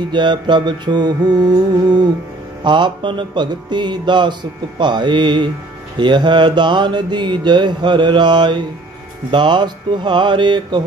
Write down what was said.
जय प्रभ छोहू, आपन भगती दासत भाए। यह दान दीजै हर राय, दास तुहारे कहो।